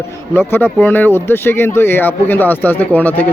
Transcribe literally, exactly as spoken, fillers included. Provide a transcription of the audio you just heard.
লক্ষ্যটা পূরণের উদ্দেশ্যে কিন্তু এই আপু কিন্তু আস্তে আস্তে করোনা থেকে।